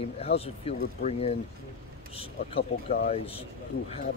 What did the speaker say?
How's it feel to bring in a couple guys who have